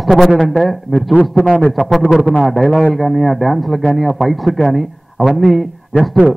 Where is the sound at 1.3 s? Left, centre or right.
Right.